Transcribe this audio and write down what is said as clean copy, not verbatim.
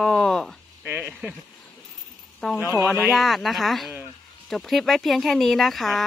ก็ ต้องขออนุญาตนะคะ จบคลิปไว้เพียงแค่นี้นะคะ